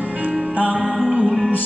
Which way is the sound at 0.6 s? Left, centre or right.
Right.